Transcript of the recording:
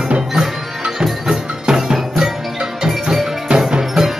(no speech)